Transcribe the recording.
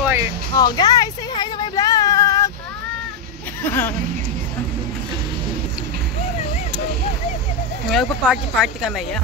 Oh, guys, say hi to my vlog! Nagpa-party-party kami.